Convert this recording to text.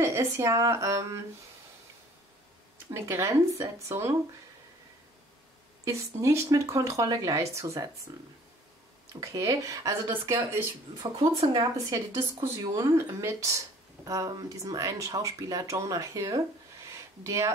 Ist ja eine Grenzsetzung ist nicht mit Kontrolle gleichzusetzen. Okay, also vor kurzem gab es ja die Diskussion mit diesem einen Schauspieler Jonah Hill, der